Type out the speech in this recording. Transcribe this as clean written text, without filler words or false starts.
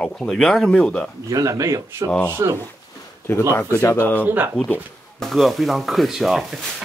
空的，原来是没有的。原来没有，是我这个大哥家的古董，大哥非常客气啊。